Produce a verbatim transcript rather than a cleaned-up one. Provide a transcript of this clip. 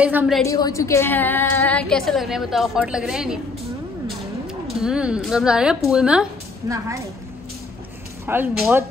हम रेडी हो चुके हैं, कैसे लग रहे हैं बताओ? हॉट लग रहे हैं नहीं? हम्म हम जा रहे हैं पूल में नहाने। आज बहुत।